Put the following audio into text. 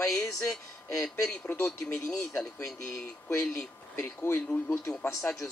Paese, per i prodotti made in Italy, quindi quelli per cui l'ultimo passaggio.